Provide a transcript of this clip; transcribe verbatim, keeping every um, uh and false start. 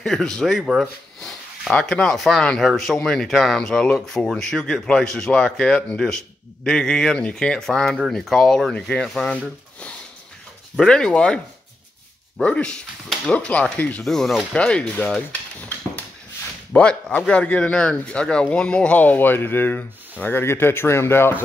Here's Zebra. I cannot find her so many times I look for her, and she'll get places like that and just dig in, and you can't find her, and you call her, and you can't find her. But anyway, Brutus looks like he's doing okay today. But I've got to get in there, and I got one more hallway to do, and I got to get that trimmed out.